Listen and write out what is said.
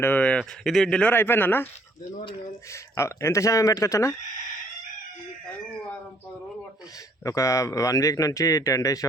ఇది delivery అయిపోయిందన్న? Delivery కాదు. ఎంత సమయం పెట్టుకోవచ్చన్న? ఇది టైం వారం 10 రోజులు పట్టవచ్చు. ఒక వన్ వీక్ నుంచి 10 డేస్.